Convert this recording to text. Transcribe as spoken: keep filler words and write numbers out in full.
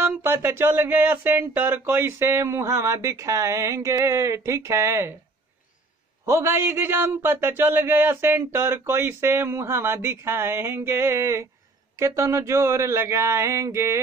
पता चल गया सेंटर, कैसे मुहावा दिखाएंगे। ठीक है, होगा एग्जाम पता चल गया सेंटर, कैसे मुहावा दिखाएंगे, केतनो जोर लगाएंगे।